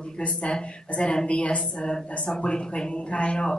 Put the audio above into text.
Össze az RMDSZ szakpolitikai munkája.